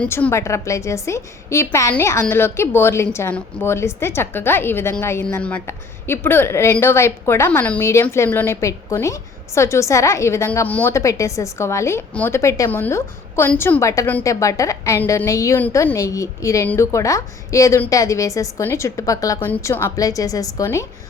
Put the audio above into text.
కొంచెం butter apply చేసి ఈ ప్యాన్ని అందులోకి బోర్లించాను. బోర్లిస్తే చక్కగా ఈ విధంగా అయ్యిందనమాట. ఇప్పుడు రెండో వైపు కూడా మనం మీడియం ఫ్లేమ్లోనే పెట్టుకుని, సో చూసారా, ఈ విధంగా మూత పెట్టేసేసుకోవాలి. మూత పెట్టే ముందు కొంచెం బటర్ ఉంటే బటర్ అండ్ నెయ్యి ఉంటే నెయ్యి, ఈ రెండు కూడా ఏది ఉంటే అది వేసేసుకొని చుట్టుపక్కల కొంచెం అప్లై చేసేసుకొని.